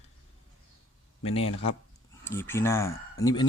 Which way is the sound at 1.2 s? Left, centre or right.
Centre.